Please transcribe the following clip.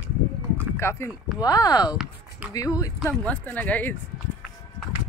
काफ़ी वाह, व्यू इतना मस्त है ना गाइस।